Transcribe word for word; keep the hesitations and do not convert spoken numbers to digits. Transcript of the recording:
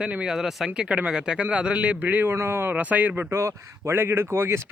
ನಿಮಗೆ ಅದರ ಸಂಖ್ಯೆ ಕಡಿಮೆ ಆಗುತ್ತೆ. ಯಾಕಂದರೆ ಅದರಲ್ಲಿ ಬಿಳಿ ಹುಳು ರಸ ಹೀರ್ಬಿಟ್ಟು ಒಳ್ಳೆ ಗಿಡಕ್ಕೆ ಹೋಗಿ.